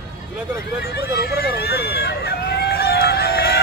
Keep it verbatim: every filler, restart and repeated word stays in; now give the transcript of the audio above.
জুলাই ধরো, জুলাই উপরে ধরো, উপরে ধরো, উপরে ধরো।